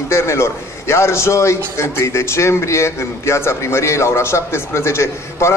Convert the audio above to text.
Internelor. Iar joi, 1 decembrie, în Piața Primăriei, la ora 17, parada.